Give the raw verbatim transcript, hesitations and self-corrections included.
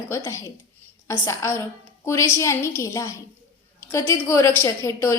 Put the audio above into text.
अडकवत आहेत, असा आरोप कुरेशी यांनी केला आहे. कथित गोरक्षक हे टोल.